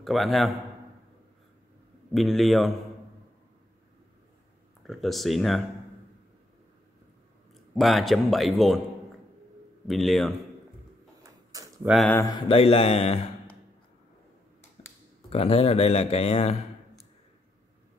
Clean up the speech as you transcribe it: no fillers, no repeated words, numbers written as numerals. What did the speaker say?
Các bạn thấy không? Pin Li-ion rất là xịn ha. 3.7V pin Li-ion. Và đây là, các bạn thấy là đây là cái.